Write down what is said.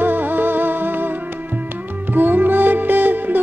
කුමට.